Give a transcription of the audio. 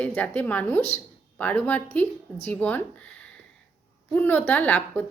যাতে মানুষ পারমার্থিক জীবন পূর্ণতা লাভ করতে।